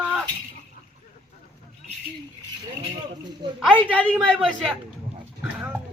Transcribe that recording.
Height அதிகமாகி போச்சு.